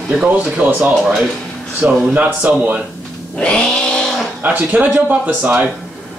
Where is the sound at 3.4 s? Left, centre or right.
Centre.